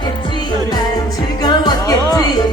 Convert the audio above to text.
겠지만 즐거웠겠지.